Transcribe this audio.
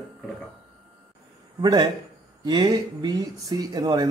കടക്കാം. ഇവിടെ A B C എന്ന് പറയുന്ന